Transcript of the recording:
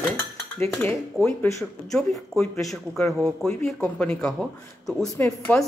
देखिए, कोई प्रेशर, जो भी कोई प्रेशर कुकर हो, कोई भी एक कंपनी का हो, तो उसमें फर्स्ट।